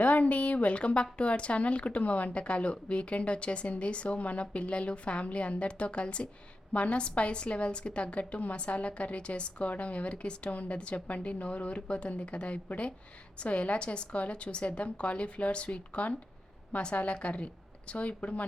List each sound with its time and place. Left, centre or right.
0.0 s a woman's voice: left